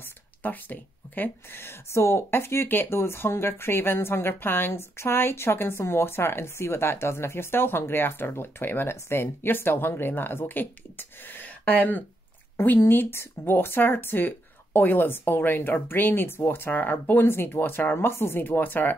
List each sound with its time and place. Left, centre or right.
0.4 s speech: left
17.9 s speech: left